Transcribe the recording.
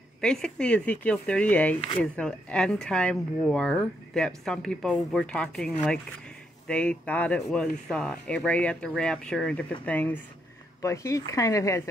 Basically, Ezekiel 38 is an end-time war that some people were talking like they thought it was right at the rapture and different things. But he kind of has